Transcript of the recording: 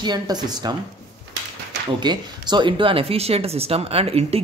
System. Okay, so into an efficient system and